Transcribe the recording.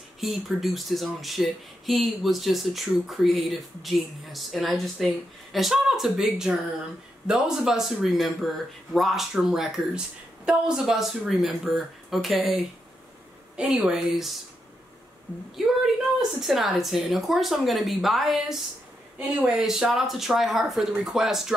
He produced his own shit. He was just a true creative genius. And I just think, and shout out to Big Jerm, those of us who remember Rostrum Records, those of us who remember, okay? Anyways, you already know it's a 10 out of 10. Of course I'm gonna be biased. Anyways, shout out to Try Hard for the request.